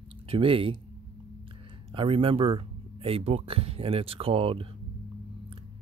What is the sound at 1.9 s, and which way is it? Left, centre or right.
Speech, right.